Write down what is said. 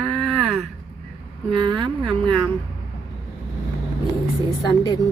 งามงามงาม นี่สีสันเด่น